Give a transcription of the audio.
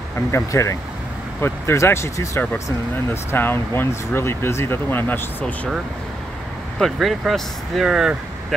I'm kidding. But there's actually two Starbucks in this town. One's really busy, the other one I'm not so sure. But right across there,